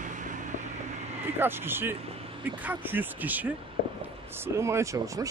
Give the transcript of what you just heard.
Birkaç kişi, birkaç yüz kişi sığmaya çalışmış.